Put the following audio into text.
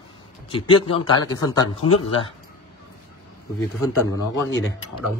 Chỉ tiếc những cái là cái phân tần không nhấc được ra, bởi vì cái phân tần của nó có nhìn này, họ đóng.